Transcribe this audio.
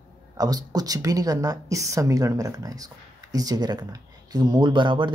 अब उस कुछ भी नहीं करना, इस समीकरण में रखना है, इसको इस जगह रखना है, क्योंकि मोल बराबर।